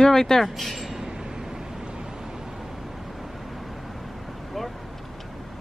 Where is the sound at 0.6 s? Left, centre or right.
Centre.